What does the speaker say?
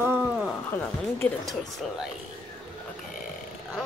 Oh, hold on, let me get it towards the light. Okay.